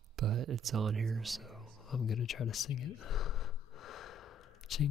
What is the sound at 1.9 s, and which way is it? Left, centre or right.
Gasp, left.